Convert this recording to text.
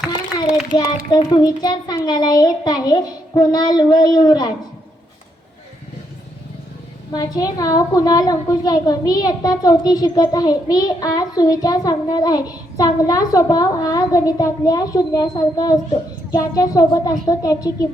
छान आराध्य आजचा सुविचार सांगायला येत आहे कुणाल व युवराज. माझे नाव कुणाल अंकुश गायकवाड. मी इयत्ता चौथी शिकत आहे. मी आज सुविचार सांगणार आहे. चांगला स्वभाव हा गणितातल्या शून्यासारखा असतो. ज्याच्या सोबत असतो त्याची किंमत.